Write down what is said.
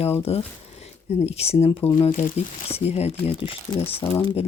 Aldıq. Yəni ikisinin pulunu ödədik, ikisi hədiyyə düşdü və salam.